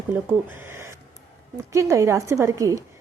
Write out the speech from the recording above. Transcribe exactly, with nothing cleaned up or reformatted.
ముఖ్యంగా ఈ రాశి వారికి.